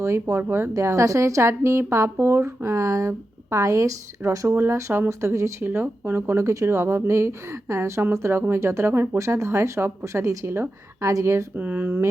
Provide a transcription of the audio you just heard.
দই পরপর দেওয়া। তার সাথে চাটনি, পাঁপড়, পায়েস, রসগোল্লা সমস্ত কিছু ছিল। কোনো কোনো কিছুর অভাব নেই। সমস্ত রকমের যত রকমের প্রসাদ হয় সব প্রসাদই ছিল আজকের।